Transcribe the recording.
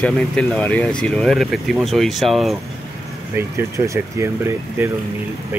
En la barriada de Siloé, repetimos hoy sábado 28 de septiembre de 2020.